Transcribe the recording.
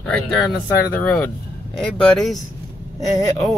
Right there on the side of the road. Hey, buddies. Hey, hey. Oh,